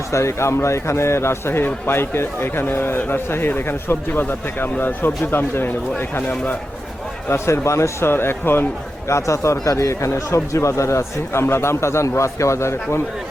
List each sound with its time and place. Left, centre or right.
0.1 s a man's voice: left
7.3 s a man's voice: left
9.0 s speech: left